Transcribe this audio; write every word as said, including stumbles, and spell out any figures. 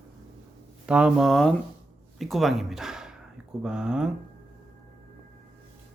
다음은 입구방입니다. 입구방.